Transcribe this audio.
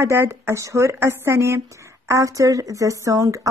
عدد أشهر السنة. After the song.